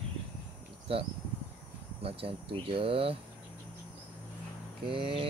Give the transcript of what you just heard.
Letak macam tu je. Okey.